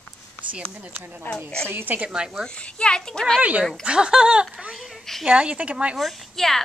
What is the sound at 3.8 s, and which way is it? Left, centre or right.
Speech, right.